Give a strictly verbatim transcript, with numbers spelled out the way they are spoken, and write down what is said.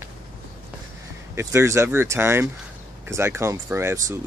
If there's ever a time, 'cause I come from absolutely